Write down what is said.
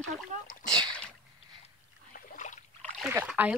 Talking about? Like an